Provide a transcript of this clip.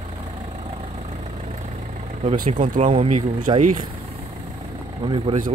Vou ver se encontro lá um amigo Jair, um amigo brasileiro.